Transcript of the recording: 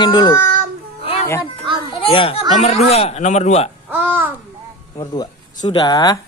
Dulu. Ya. Ya, nomor 2, nomor 2. Nomor 2. Sudah.